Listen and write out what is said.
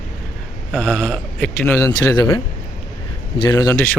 একটি নৌযান ছেড়ে যাবে, যে নৌযানটি।